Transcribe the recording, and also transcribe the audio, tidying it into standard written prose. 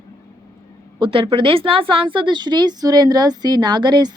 ઉત્તર પ્રદેશના સાંસદ શ્રી સુરેન્દ્રસિંહ નાગરે.